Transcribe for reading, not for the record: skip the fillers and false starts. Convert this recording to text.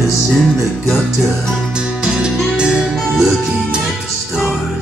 In the gutter, looking at the stars.